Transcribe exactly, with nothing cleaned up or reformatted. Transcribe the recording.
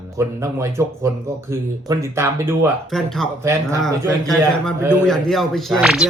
คนนักมวยชกคนก็คือคนติดตามไปดูอะ แฟนคลับ แฟนคลับไปช่วย แฟน เชียร์ แฟนมันไปดูอย่างเดียวไปเชียร์อย่างเดียว